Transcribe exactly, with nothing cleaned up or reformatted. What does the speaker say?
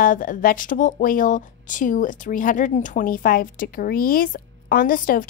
Of vegetable oil to three hundred twenty-five degrees on the stove.